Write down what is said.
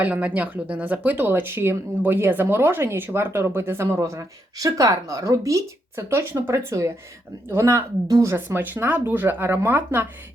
На днях людина запитувала, чи бо є заморожені, чи варто робити заморожене. Шикарно, робіть, це точно працює. Вона дуже смачна, дуже ароматна.